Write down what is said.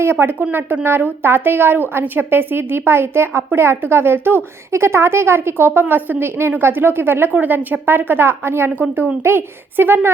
పడుకున్నట్టున్నారు తాతయ్య గారు అని చెప్పేసి దీప అయితే అప్పుడే అటుగా వెళ్తూ ఇక తాతయ్య గారికి కోపం వస్తుంది. నేను గదిలోకి వెళ్ళకూడదని చెప్పారు కదా అని అనుకుంటూ ఉంటే శివన్న.